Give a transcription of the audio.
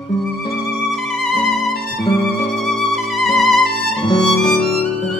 (no speech)